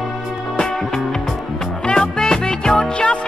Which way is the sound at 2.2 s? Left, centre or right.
Centre.